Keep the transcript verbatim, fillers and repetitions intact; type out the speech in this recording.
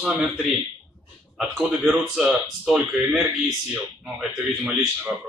Номер три. Откуда берутся столько энергии и сил? Ну, это, видимо, личный вопрос.